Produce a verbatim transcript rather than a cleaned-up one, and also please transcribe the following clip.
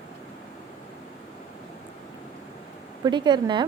பிடிக்கிறன.